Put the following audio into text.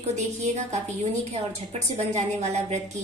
को देखिएगा, काफी यूनिक है और झटपट से बन जाने वाला व्रत की।